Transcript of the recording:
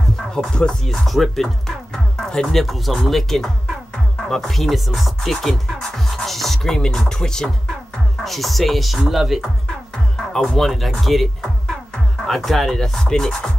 Her pussy is dripping. Her nipples I'm licking. My penis I'm sticking. She's screaming and twitching. She's saying she love it. I want it, I get it. I got it, I spin it.